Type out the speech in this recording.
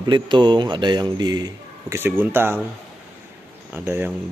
Belitung, ada yang di Bukit Siguntang, ada yang